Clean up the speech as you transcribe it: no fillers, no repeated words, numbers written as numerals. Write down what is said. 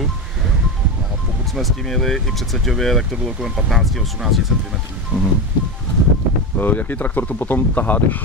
A pokud jsme s tím jeli i před Seťově, tak to bylo kolem 15-18 cm. Mm-hmm. Jaký traktor to potom tahá, když